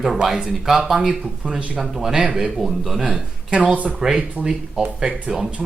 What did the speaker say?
The rise니까 빵이 부푸는 시간 동안의 외부 온도는 can also greatly affect 엄청.